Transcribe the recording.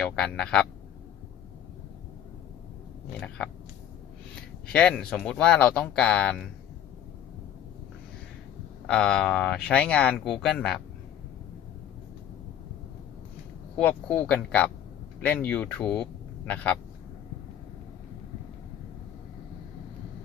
ยวกันนะครับ นี่นะครับ เช่นสมมุติว่าเราต้องการ ใช้งาน Google Map ควบคู่กันกับเล่น YouTube นะครับ